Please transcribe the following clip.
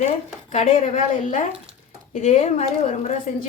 கடையிற வேலை இல்லை. இதே மாதிரி ஒரு முறை செஞ்சு.